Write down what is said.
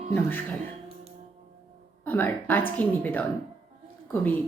নমস্কার। আমার আজকের নিবেদন কবি